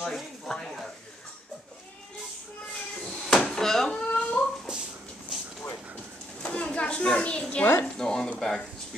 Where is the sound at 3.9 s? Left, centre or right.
Left.